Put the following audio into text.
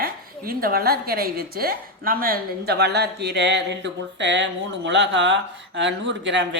இந்த வல்லார்கீரையை வச்சு நம்ம இந்த வல்லார்கீரை 2 முட்டை, 3 மிளகா, 100 கிராம்.